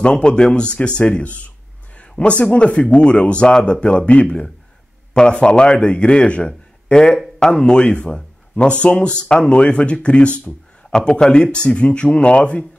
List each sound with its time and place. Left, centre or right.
0.0 s speech: centre